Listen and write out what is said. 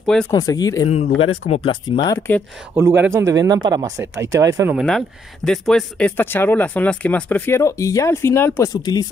Puedes conseguir en lugares como Plastimarket o lugares donde vendan para maceta y te va a ir fenomenal. Después estas charolas son las que más prefiero y ya al final pues utilizo